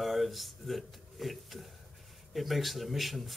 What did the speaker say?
Is that it makes it a mission.